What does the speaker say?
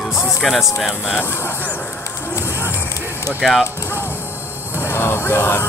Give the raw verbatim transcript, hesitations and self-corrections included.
He's gonna spam that. Look out. Oh god.